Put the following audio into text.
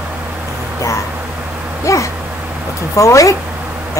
And yeah, looking forward.